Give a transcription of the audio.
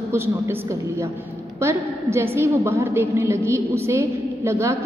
कुछ नोटिस कर लिया। पर जैसे ही वो बाहर देखने लगी, उसे लगा।